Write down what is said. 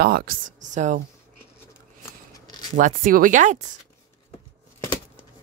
Dogs. So let's see what we get.